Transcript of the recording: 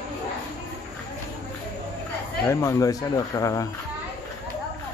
Đấy, mọi người sẽ được.